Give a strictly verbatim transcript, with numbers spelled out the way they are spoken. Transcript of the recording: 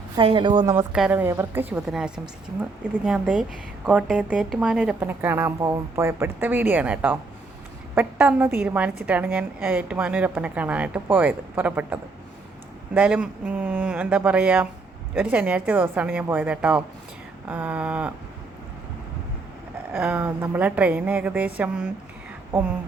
Hi, hello, നമസ്കാരം. ഏവർക്കും ശുഭദിനം ആശംസിക്കുന്നു. ഇത് ഞാൻ ദേ കോട്ടയത്ത് ഏറ്റുമാനൂരപ്പനെ കാണാൻ പോ പോയപ്പോഴത്തെ വീഡിയോ ആണ് കേട്ടോ. പെട്ടെന്ന് തീരുമാനിച്ചിട്ടാണ് ഞാൻ ഏറ്റുമാനൂരപ്പനെ കാണാനായിട്ട് പോയത്, പുറപ്പെട്ടത്. എന്തായാലും എന്താ പറയുക, ഒരു ശനിയാഴ്ച ദിവസമാണ് ഞാൻ പോയത് കേട്ടോ. നമ്മളെ ട്രെയിൻ ഏകദേശം ഒമ്പ.